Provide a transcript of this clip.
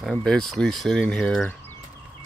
I'm basically sitting here.